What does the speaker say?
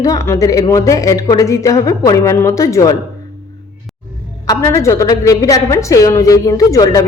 আমাদের এর মধ্যে অ্যাড করে দিতে হবে পরিমাণ মতো জল। আপনারা যতটা গ্রেভি রাখবেন সেই অনুযায়ী কিন্তু জলটা।